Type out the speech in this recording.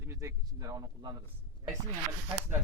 Elimizdeki içinde onu kullanırız. Kayısının yanına bir kayısı daha.